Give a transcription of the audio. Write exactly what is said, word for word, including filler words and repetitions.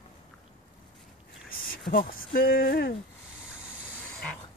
Kjersti!